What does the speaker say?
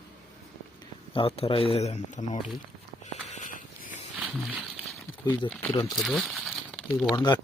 ಯಾವ ಥರ ಇದೆ ಅಂತ ನೋಡಿ. ಕುಯ್ದು ಹಾಕಿರೋಂಥದ್ದು ಈಗ ಒಣಗಾಕ್.